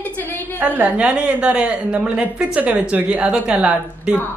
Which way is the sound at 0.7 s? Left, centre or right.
Right.